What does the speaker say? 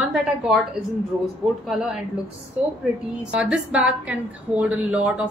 One that I got is in rose gold color and it looks so pretty. This bag can hold a lot of